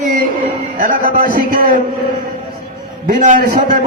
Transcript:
এলাকাবাসীকে বিনয়ের সাথে।